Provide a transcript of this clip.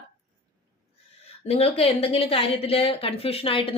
നിങ്ങൾക്ക് എന്തെങ്കിലും കാര്യത്തിൽ കൺഫ്യൂഷനായിട്ട്.